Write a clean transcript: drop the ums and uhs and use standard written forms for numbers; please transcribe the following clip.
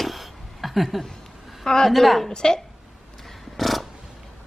하나, 둘, 셋.